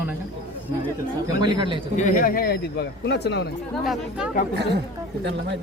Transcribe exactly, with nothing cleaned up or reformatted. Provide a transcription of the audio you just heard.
त्या पलीकडल्या ह्याच्यात. हे- हे- ह्या यादीत बघा, कुणाचं नाव नाही? काकूचं. त्यांना माहिती.